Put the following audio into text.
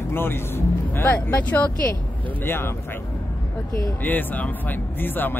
Knowledge. But you're okay? Yeah, I'm fine. Okay. Yes, I'm fine. These are my